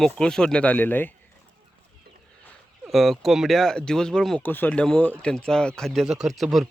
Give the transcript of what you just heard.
मोकळं सोडण्यात आलेलं आहे. कोंबड्या दिवसभर मोकळं सोडल्यामुळं त्यांचा खाद्याचा खर्च भरपूर.